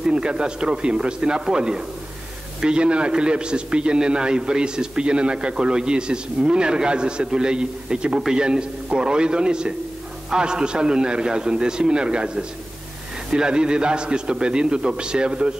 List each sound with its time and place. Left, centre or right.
0.0 s a man's voice: centre